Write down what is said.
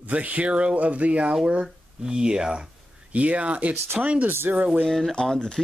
The hero of the hour? Yeah. Yeah, it's time to zero in on the